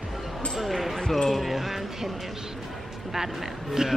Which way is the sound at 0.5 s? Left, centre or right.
Centre.